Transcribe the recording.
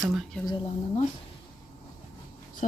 Я взяла ананас.